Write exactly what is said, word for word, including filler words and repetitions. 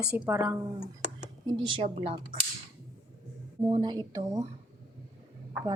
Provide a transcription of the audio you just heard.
Kasi parang hindi siya black. Muna ito.